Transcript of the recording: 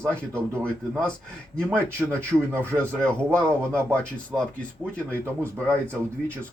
Захід, обдурити нас. Німеччина чуйно вже зреагувала, вона бачить слабкість Путіна і тому збирається вдвічі.